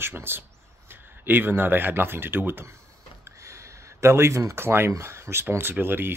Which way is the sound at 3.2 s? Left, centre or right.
Right.